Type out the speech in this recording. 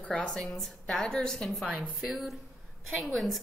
Crossings, badgers can find food, penguins.